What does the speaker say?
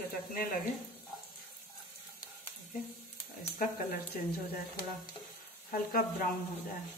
चटकने लगे, ठीक है, इसका कलर चेंज हो जाए, थोड़ा हल्का ब्राउन हो जाए।